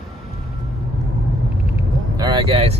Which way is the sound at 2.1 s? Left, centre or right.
Centre.